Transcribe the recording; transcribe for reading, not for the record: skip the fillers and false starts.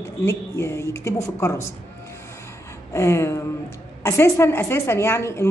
يكتبوا في الكراسة. أساسا يعني.